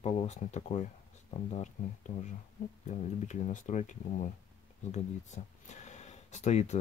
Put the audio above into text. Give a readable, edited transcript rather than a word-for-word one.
Полосный такой, стандартный тоже. Ну, для любителей настройки, думаю, сгодится. Стоит.